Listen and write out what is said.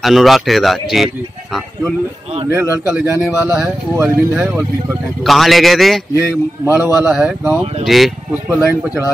अनुराग ठेकेदार जी। हाँ। जो लड़का ले जाने वाला है वो अरविंद है और दीपक है। कहाँ ले गए थे? ये माड़ो वाला है गांव जी, उस पर लाइन पर चढ़ा।